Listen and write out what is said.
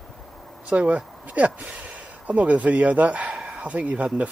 So yeah, I'm not going to video that. I think you've had enough.